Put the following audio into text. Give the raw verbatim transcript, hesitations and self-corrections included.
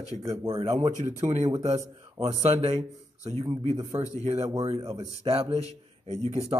A good word. I want you to tune in with us on Sunday so you can be the first to hear that word of establish, and you can start.